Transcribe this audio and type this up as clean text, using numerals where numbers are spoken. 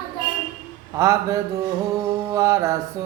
আবদুহু ওয়া।